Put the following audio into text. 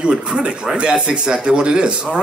You and Krennic, right? That's exactly what it is. All